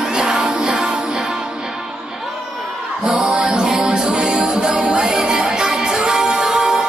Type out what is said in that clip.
No one can do you the way that I do.